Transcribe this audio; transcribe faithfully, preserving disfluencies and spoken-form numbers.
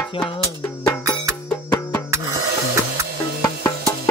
Krishna Hare Hare.